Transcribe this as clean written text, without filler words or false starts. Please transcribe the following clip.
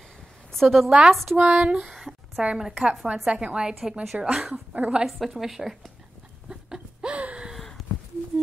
So the last one, sorry, I'm going to cut for 1 second while I take my shirt off, or while I switch my shirt.